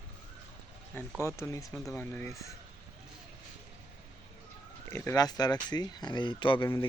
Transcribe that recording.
কত নিচ মতো বানানো গেছে। এটা রাস্তা রাখছি আর এই টবের মধ্যে।